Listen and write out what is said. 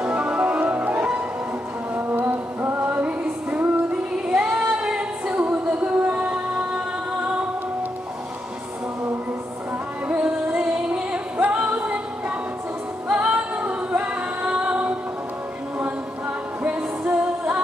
The power flurries through the air into the ground. My soul is spiraling in frozen fractals all around. And one thought crystallizes.